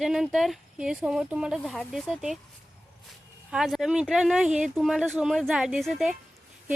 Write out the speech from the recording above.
त्यानंतर हे समोर तुम्हाला झाड दिसत आहे. हा मित्रांनो, हे तुम्हाला समोर झाड दिसत आहे.